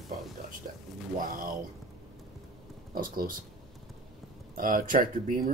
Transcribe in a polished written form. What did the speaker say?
Probably dodged that. Wow. That was close. Tractor Beamer.